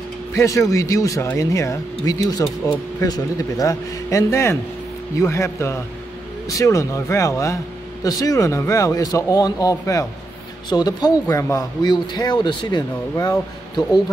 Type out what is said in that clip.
Pressure reducer in here, reduce of pressure a little bit, and then you have the solenoid valve. The solenoid valve is an on-off valve. So the programmer will tell the solenoid valve to open.